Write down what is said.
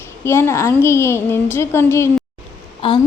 என அங்கேயே நின்று கொண்டிருந்தான்.